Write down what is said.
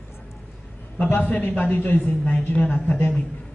Babafemi Badejo is a Nigerian academic.